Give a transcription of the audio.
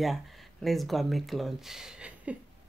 Yeah, let's go and make lunch.